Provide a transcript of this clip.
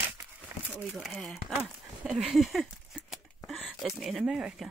What we got here? Ah, there's me in America.